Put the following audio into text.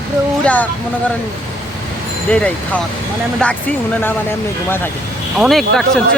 ওরা মনে করেন দেয় নাই খাওয়ার, মানে আমি ডাকছি শুনে না, মানে এমনি ঘুমায় থাকে। অনেক ডাকছেন।